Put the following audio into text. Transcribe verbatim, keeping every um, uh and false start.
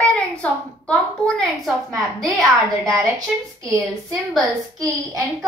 Components of, components of map, they are the direction, scale, symbols, key and